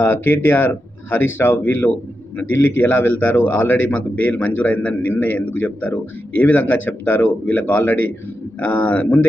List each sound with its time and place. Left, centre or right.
0.0 s a man's voice: left